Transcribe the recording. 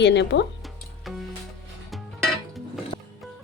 নেব।